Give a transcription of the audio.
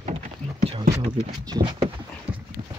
जाओ जाओ अभी पीछे।